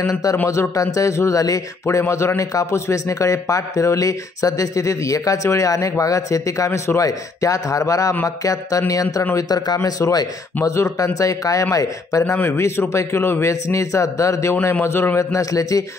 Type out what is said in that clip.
नंतर मजूर टंचाई सुरू झाली. पुढे मजुरांनी कापूस वेचणीकडे पाठ फिरवली. सद्यस्थितीत एकाच वेळी अनेक भागात शेतीकामे सुरू आहे. त्यात हरभरा, मक्यात तण नियंत्रण व इतर कामे सुरू आहे. मजूर टंचाई कायम आहे. परिणामी 20 रुपये किलो वेचणीचा दर देऊनही मजूर मिळत नसल्याची.